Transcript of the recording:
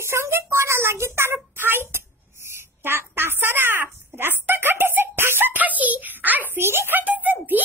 সঙ্গে করা লাগে তার ফাইট। তাছাড়া রাস্তাঘাটে যে ঠাসাঠাসি আর ফেরিঘাটে যে।